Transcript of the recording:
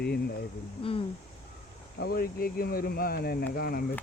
ഉണ്ടായിരുന്നു. ആ വഴിക്കേക്കും ഒരു മാനെന്നെ കാണാൻ പറ്റും.